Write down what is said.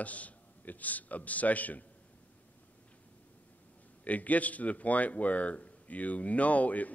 It's obsession. It gets to the point where you know it.